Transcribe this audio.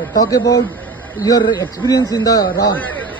Talk about your experience in the Ram.